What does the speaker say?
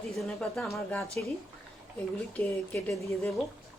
ধনে পাতা আমার গাছেরই, এগুলি কেটে দিয়ে দেবো।